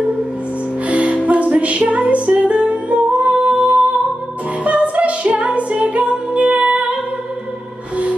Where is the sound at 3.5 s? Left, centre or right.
Right.